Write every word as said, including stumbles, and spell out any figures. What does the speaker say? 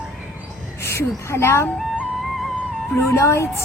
শুধালাম, প্রণয়।